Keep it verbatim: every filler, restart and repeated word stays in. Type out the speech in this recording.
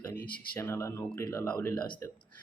ठिकाणी शिक्षणाला, नोकरीला लावलेले असतात.